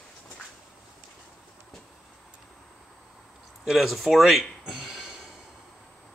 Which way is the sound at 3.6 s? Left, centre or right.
Centre.